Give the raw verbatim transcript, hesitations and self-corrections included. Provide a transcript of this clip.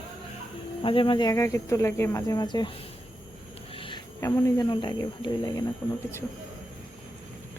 মাঝে মাঝে একাকিত্ব লাগে, মাঝে মাঝে কেমনই যেন লাগে, ভালোই লাগে না কোনো কিছু।